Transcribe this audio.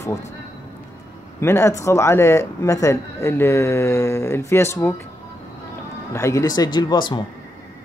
يفوت. من ادخل على مثل الفيسبوك راح يقول لي سجل بصمة.